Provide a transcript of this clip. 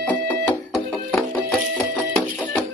(no speech)